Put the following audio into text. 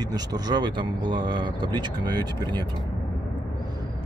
Видно, что ржавый, там была табличка, но ее теперь нету.